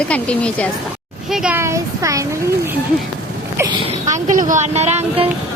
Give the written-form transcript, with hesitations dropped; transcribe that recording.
Continue చేస్తా. Hey guys, finally uncle బాగున్నారా uncle?